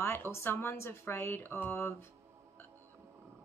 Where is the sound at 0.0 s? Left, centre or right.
Left.